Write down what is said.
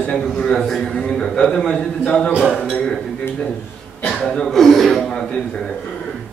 ཤིན་ཏུ་བཀུར་བ་ཟེར་གྱི་མི་འདུག་ད་དེ་མ་གཞི་དེ་བྱང་ཕྱོགས་སྐབས་སུ་སླེབས་ཀྱི་རེད། དེ་དུས་དེ་བྱང་ཕྱོགས་སྐབས་སུ་ཡང་ཁོ་རང་དེ་ཡིན་ཟེར་རེད།